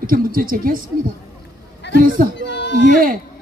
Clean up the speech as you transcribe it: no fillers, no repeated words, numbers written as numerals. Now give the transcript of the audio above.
이렇게 문제 제기했습니다. 그래서 예.